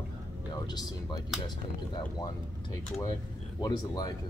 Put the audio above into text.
You know, it just seemed like you guys couldn't get that one takeaway. What is it like?